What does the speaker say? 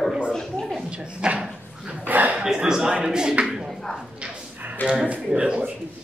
It's designed to be individual. Aaron, you have a question?